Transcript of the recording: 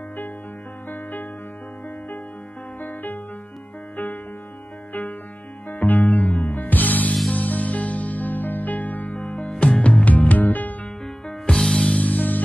(no speech)